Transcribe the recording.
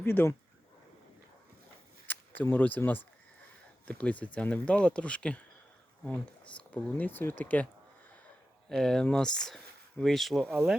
Відео. В цьому році в нас теплиця ця не вдала трошки. От, з полуницею таке у нас вийшло, але.